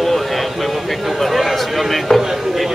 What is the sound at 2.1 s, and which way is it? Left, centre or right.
Speech, centre.